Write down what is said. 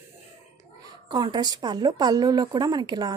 Contrast పళ్ళు, పళ్ళులో కూడా మనకి ఇలా.